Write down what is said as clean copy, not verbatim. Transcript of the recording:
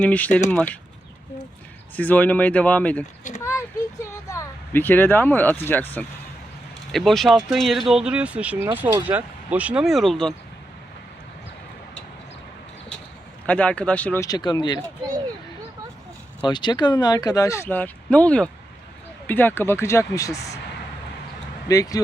Benim işlerim var. Siz oynamaya devam edin. Hayır, bir kere daha. Bir kere daha mı atacaksın? E boşalttığın yeri dolduruyorsun şimdi, nasıl olacak? Boşuna mı yoruldun? Hadi arkadaşlar hoşçakalın diyelim. Hoşçakalın arkadaşlar. Ne oluyor? Bir dakika bakacakmışız. Bekliyor.